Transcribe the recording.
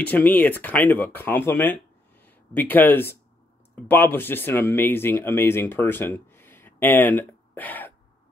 To me, it's kind of a compliment because Bob was just an amazing, amazing person. And